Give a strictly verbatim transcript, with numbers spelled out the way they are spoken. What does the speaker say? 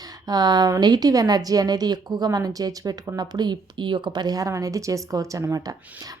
Negative energy అనేది ఎక్కువగా మనం చేర్చి పెట్టుకున్నప్పుడు ఈ ఈ యొక్క పరిహారం అనేది చేసుకోవచ్చు అనమాట.